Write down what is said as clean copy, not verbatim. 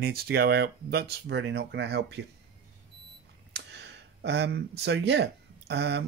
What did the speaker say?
Needs to go out. That's really not going to help you. So yeah,